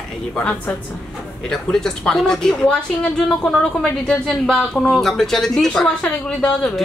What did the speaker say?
এই যে বাটন। আচ্ছা আচ্ছা, এটা খুলে জাস্ট পানিটা দিয়ে ওয়াশিং এর জন্য কোন রকমের ডিটারজেন্ট বা কোনো ডিশ ওয়াশার এগুলি দেওয়া যাবে?